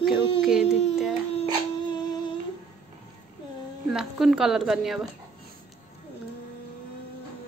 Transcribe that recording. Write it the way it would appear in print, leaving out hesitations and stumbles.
Okay दित्या। ल कुन कलर गर्ने अब?